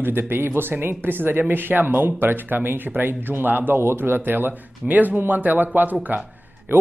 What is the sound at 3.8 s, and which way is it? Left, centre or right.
Speech, right.